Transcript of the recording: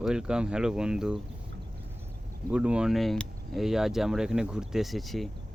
Welcome, hello বন্ধু, good morning. এই আজ আমরা এখানে ঘুরতে এসেছি।